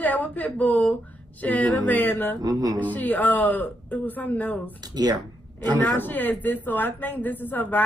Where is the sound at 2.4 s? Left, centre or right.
Right.